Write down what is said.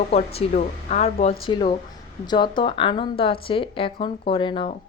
করছিল আর বলছিল, যত আনন্দ আছে এখন করে নাও।